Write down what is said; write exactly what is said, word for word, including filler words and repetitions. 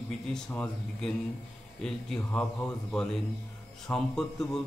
British সমাজবিজ্ঞানী এল টি হবহাউস বলেন, সম্পত্তি।